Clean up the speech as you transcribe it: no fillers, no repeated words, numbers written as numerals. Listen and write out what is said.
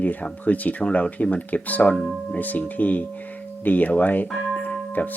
ติธรรมคือจิตของเราที่มันเก็บซ่อนในสิ่งที่ ดีเอาไว้ กับ